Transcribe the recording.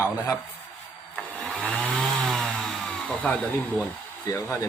นะครับ ค่อนข้างจะนิ่มนวลเสียงค่อนข้างจะ